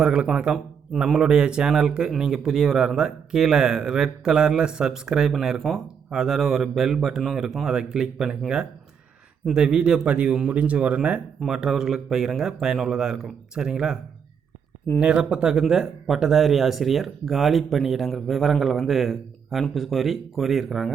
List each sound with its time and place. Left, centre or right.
0.0 s speech: centre
9.5 s speech: centre
11.4 s speech: centre